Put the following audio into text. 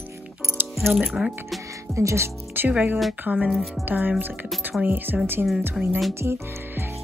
No mint mark. And just two regular common dimes, like a 2017 and 2019.